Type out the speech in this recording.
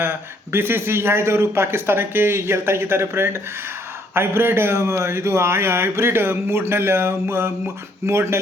BCCIದವರು ಪಾಕಿಸ್ತಾನಕ್ಕೆ ಹೇಳ್ತಾ ಇದ್ದಾರೆ ಫ್ರೆಂಡ್. ಹೈಬ್ರಿಡ್, ಇದು ಹೈಬ್ರಿಡ್ ಮೋಡ್ನಲ್ಲಿ.